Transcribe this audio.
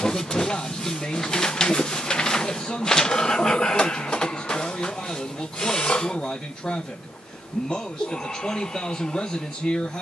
Could collapse the Main Street Pier. At sunset, the approaches to this barrier island will close to arriving traffic. Most of the 20,000 residents here have